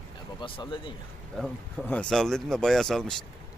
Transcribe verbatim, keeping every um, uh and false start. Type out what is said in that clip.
Ya baba sal dedin ya. Tamam. Salladım da bayağı salmışsın.